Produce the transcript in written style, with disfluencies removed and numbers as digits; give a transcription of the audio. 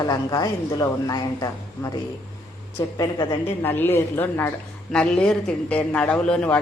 పుష్కలంగా ఇందులో ఉన్నాయంట. మరి చెప్పాను కదండి, నల్లేరులో నల్లేరు తింటే నడవలోని వాళ్ళు.